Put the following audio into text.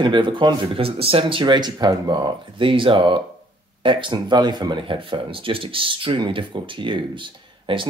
In a bit of a quandary because at the £70 or £80 mark, these are excellent value for money headphones, just extremely difficult to use. And it's